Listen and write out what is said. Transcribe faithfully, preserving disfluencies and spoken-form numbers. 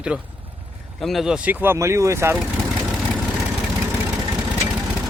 મિત્રો, તમને જો શીખવા મળ્યું હોય સારું.